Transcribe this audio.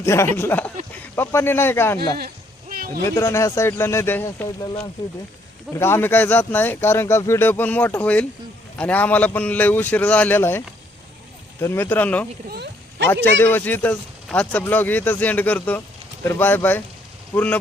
ते आणला पप्पांनी नाही का आणला? तर मित्रांनो, ह्या साईडला नदी आहे, ह्या साईडला लहान होते. तर आम्ही काय जात नाही, कारण का व्हिडिओ पण मोठा होईल आणि आम्हाला पण लय उशीर झालेला आहे. तर मित्रांनो, आजच्या दिवस इथंच, आजचा ब्लॉग इथंच एंड करतो. तर बाय बाय पूर्ण.